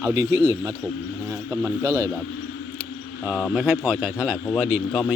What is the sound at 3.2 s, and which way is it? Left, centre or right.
Speech, centre.